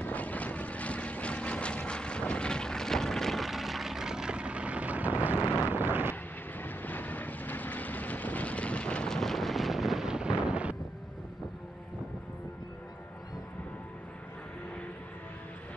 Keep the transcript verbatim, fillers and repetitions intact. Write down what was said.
(no speech)